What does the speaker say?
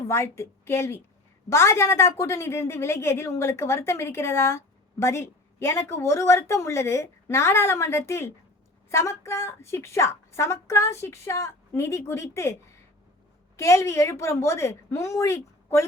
வாழ்த்து. கேள்வி: ஜனதா கூட்டணியிலிருந்து விலகியதில் உங்களுக்கு வருத்தம் இருக்கிறதா? பதில்: எனக்கு ஒரு வருத்தம் உள்ளது. நாடாளுமன்றத்தில் சமக்ரா சிக்ஷா நிதி குறித்து கேள்வி எழுப்பும் போது மும்மொழி.